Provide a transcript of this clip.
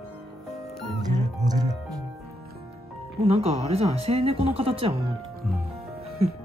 モデルや。もうなんかあれじゃない、聖猫の形やもん。うん。